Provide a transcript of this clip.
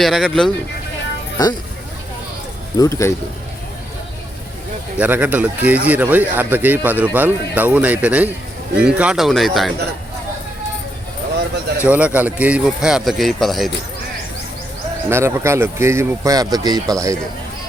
ఎర్రగడ్డలు 105. ఎర్రగడ్డలు కేజీ 20, అర్ధ కేజీ 10 రూపాయలు. డౌన్ అయిపోయినాయి, ఇంకా డౌన్ అవుతాయంట. చోళకాయలు కేజీ 30, అర్ధ కేజీ 15. మిరపకాయలు కేజీ 30, అర్ధ కేజీ 15.